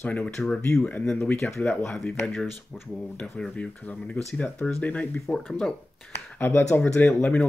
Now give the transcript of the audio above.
So I know what to review. And then the week after that, we'll have the Avengers, which we'll definitely review because I'm going to go see that Thursday night before it comes out. But that's all for today. Let me know.